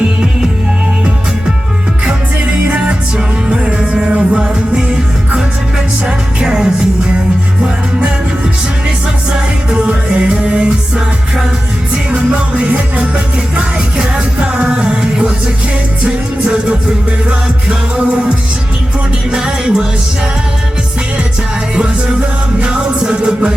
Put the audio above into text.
คนที่ได้รักจงเมื่อวันนี้ควรจะเป็นฉันแค่เพียงวันนั้นฉันได้สงสัยตัวเองสักครั้งที่มันมองไม่เห็นมันเป็นแค่ใกล้แค่ตายกว่าจะคิดถึงเธอก็เพิ่งไปรักเขา ฉันยังพูดได้ไหมว่าฉันเสียใจว่าจะเริ่มเหงาเธอก็ไป